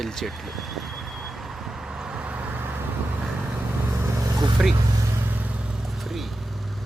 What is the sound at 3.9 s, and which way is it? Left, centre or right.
Vehicle, right.